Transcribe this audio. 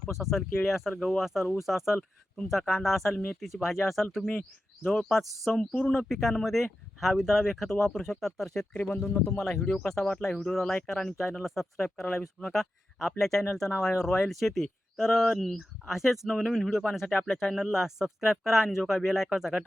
कापूस असेल, केळी असेल, गहू असेल, ऊस असेल, तुमचा कांदा असेल, मेथीची भाजी असेल, तुम्ही जवळपास संपूर्ण पिकांमध्ये हा विद्राव्य खत वापरू शकता. तर शेतकरी बंधूंनो, तुम्हाला व्हिडिओ कसा वाटला? व्हिडिओला लाईक करा आणि चॅनलला सबस्क्राईब करायला विसरू नका. आपल्या चॅनलचं नाव आहे रॉयल शेती. तर असेच नवनवीन व्हिडिओ पाहण्यासाठी आपल्या चॅनलला सबस्क्राईब करा आणि जो काय बेल आयकॉनचा घंटा.